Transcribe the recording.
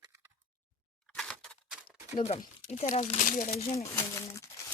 Dobra, i teraz biorę ziemię i będziemy.